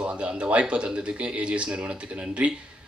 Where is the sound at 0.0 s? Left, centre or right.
Right.